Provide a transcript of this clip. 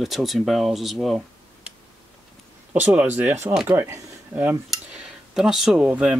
The tilting barrels as well. I saw those there, I thought, oh great. Then I saw them.